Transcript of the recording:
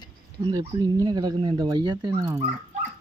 എന്താ എപ്പോഴും ഇങ്ങനെ കിടക്കുന്നത്? എന്താ വയ്യാത്ത എങ്ങനെയാണോ?